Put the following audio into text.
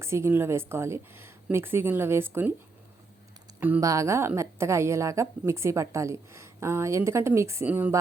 Mixie గిన్నెలో వేసుకోవాలి. Mixie గిన్నెలో వేసుకుని బాగా మెత్తగా అయ్యేలాగా మిక్సీ పట్టాలి. ఎందుకంటే మిక్సీ.